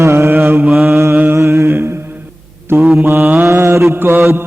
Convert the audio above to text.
আমায়। তোমার কত।